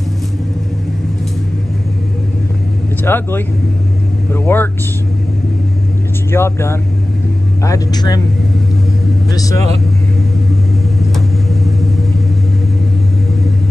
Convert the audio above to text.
It's ugly, but it works. Gets the job done. I had to trim this up.